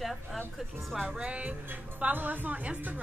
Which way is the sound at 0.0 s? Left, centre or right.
Centre.